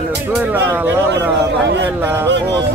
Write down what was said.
Venezuela, Laura Daniela Oso.